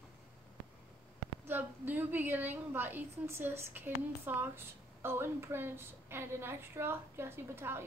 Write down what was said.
The New Beginning by Ethan Sisk, Caden Fox, Owen Prince, and an extra, Jesse Battaglia.